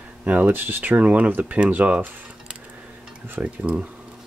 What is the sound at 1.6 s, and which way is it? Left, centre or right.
Speech, right.